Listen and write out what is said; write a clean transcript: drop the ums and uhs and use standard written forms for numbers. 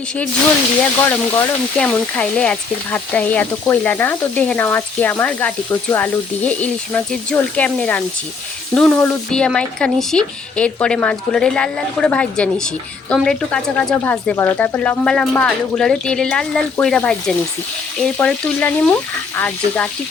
ইলিশের ঝোল দিয়া গরম গরম কেমন খাইলে আজকের ভাতটা এই এত কইলা না তো দেহে নাও আজকে আমার গাটি কচু আলু দিয়ে ইলিশ মাছের ঝোল কেমনে রাঁধছি। নুন হলুদ দিয়ে মাইখা নিছি, এরপরে মাছগুলোরে লাল লাল করে ভাজ্জা নিছি। তোমরা একটু কাঁচা কাঁচা ভাজতে পারো। তারপর লম্বা লম্বা আলুগুলোরে তেলে লাল লাল কইরা ভাজ্জা নিছি। এরপরে তুললা নিমু। আর যে গাটি।